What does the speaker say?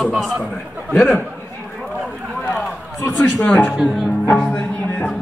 Co nastane. Jedem. Co chceš, Miláčku? Poslední věc.